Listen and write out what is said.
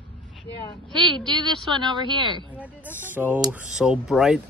Yeah. Hey, do this one over here. So, so bright.